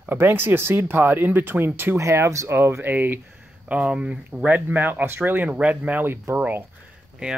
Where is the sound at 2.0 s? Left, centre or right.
Right.